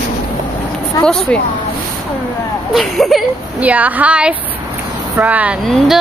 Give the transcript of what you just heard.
Of course we. Yeah, hi, friend.